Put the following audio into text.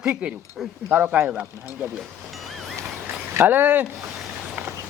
નથી કર્યું, તારો કાંઈ વાંક નહીં. સમજ્યા બે. હાલે.